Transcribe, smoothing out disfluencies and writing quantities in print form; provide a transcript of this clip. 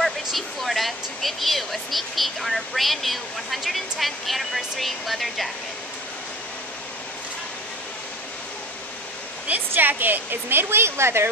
Richey, Florida, to give you a sneak peek on our brand new 110th anniversary leather jacket. This jacket is midweight leather